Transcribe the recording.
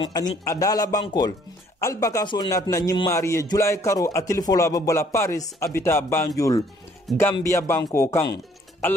Aniŋ a daala bankoolu. Ali bakaasoolu naati naŋ ɲiŋ maarii ye July karoo a tili 1, a be bo la Paris, a bi taa Banjul, Gambia bankoo kaŋ. Ali